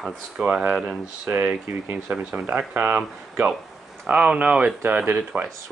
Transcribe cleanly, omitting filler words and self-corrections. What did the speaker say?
Let's go ahead and say kiwiking77.com. Go. Oh no, it did it twice.